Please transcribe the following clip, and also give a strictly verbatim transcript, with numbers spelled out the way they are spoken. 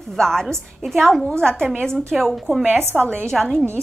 Vários, e tem alguns até mesmo que eu começo a ler já no início.